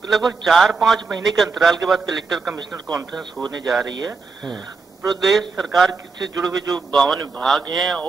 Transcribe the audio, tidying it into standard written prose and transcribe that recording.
लगभग 4-5 महीने के अंतराल के बाद collector commissioner conference होने जा रही है। प्रदेश सरकार से जुड़े हुए जो 52 विभाग हैं।